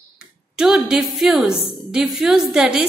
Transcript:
To diffuse, diffuse that is